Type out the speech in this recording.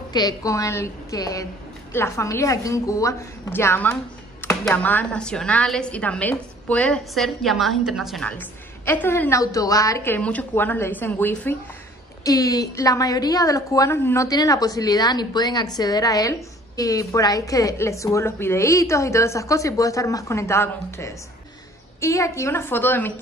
Que con el que las familias aquí en Cuba llaman llamadas nacionales y también puede ser llamadas internacionales. Este es el Nautogar, que muchos cubanos le dicen wifi, y la mayoría de los cubanos no tienen la posibilidad ni pueden acceder a él, y por ahí es que les subo los videitos y todas esas cosas y puedo estar más conectada con ustedes. Y aquí una foto de mis